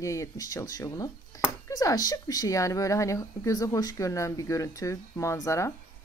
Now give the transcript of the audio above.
70 çalışıyor bunu. Güzel, şık bir şey yani, böyle hani göze hoş görünen bir görüntü, manzara.